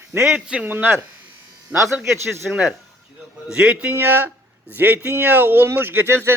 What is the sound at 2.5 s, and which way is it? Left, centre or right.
Speech, centre.